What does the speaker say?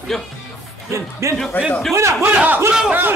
Bien, bien, bien. Buena, buena, buena.